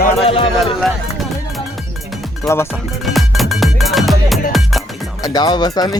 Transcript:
झालेला आहे. चला बसा. गाव बसा. नाही.